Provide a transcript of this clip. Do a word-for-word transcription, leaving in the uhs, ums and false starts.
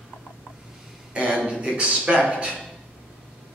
And expect.